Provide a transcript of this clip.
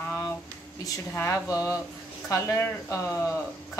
We should have a color.